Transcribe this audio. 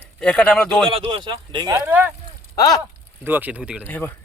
एका टायमाला दोन. धू अक्षय, धू तिकडे. हे बघ.